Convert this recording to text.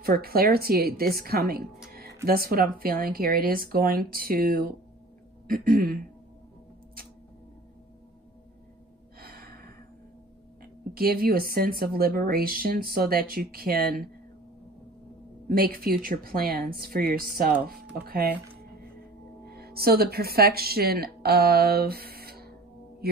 For clarity, this coming. That's what I'm feeling here. It is going to give you a sense of liberation so that you can make future plans for yourself, okay? So the perfection of